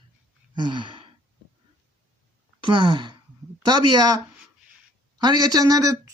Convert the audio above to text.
Tabii ya. Hani geçenlerde.